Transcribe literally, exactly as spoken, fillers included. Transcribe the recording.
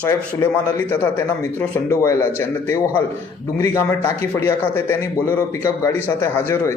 શોએબ સુલેમાન અલી તથા તેના મિત્રો સંડોવાયેલા છે અને તેઓ હાલ ડુંગરી ગામે ટાંકી ફળિયા ખાતે તેની બોલેરો પિકઅપ ગાડી સાથે હાજર હોય.